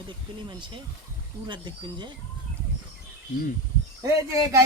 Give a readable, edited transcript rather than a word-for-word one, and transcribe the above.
দেখবেন মানুষে পুরা দেখবেন যে। এই যে।